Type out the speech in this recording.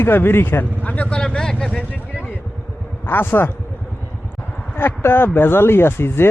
কয় বিড়ি খান। আচ্ছা, একটা বেজালি আছি যে।